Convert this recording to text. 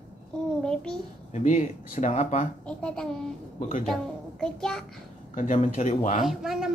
Ini baby. Baby sedang apa? Sedang bekerja. Sedang kerja. Kerja mencari uang. Mana?